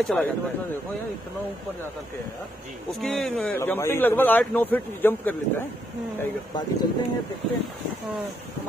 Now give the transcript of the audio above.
चला जाता है। मतलब देखो यार इतना ऊपर जाकर के है यार। उसकी जंपिंग लगभग 8-9 फीट जंप कर लेता है टाइगर। बाकी चलते हैं, देखते हैं।